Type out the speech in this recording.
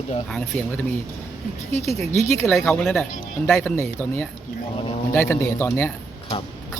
หางเสียงก็จะมี ยิกยิกยิกยิกอะไรเขามาแล้วเนี่ยมันได้เสน่ห์ตอนเนี้ย มันได้เสน่ห์ตอนเนี้ย ครับ